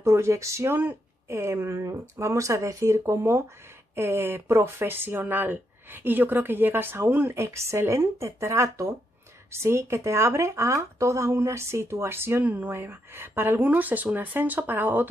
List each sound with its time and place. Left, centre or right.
0.0 s speech: right